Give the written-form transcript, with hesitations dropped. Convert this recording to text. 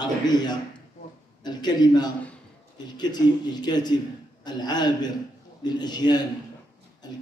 العربية. الكلمة للكاتب العابر للأجيال.